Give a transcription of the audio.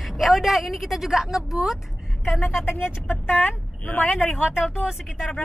Ya udah, ini kita juga ngebut karena katanya cepetan. Ya. Lumayan dari hotel tuh sekitar berapa?